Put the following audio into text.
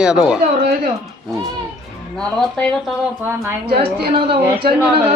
ಅದಾವ. ಇದಾವ್ರಿ, ಇದಾವ. 40-50 ಅದಾವಪ್ಪ ನಾಯಿಗಳು. ಜಾಸ್ತಿ ಏನದಾವ ಚಂದ.